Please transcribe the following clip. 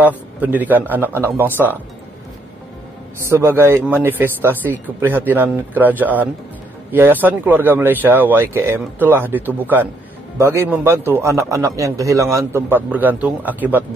Pendidikan anak-anak bangsa. Sebagai manifestasi keprihatinan kerajaan, Yayasan Keluarga Malaysia YKM telah ditubuhkan bagi membantu anak-anak yang kehilangan tempat bergantung akibat.